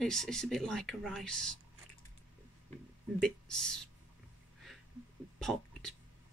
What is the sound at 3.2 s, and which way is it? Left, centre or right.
Speech, centre.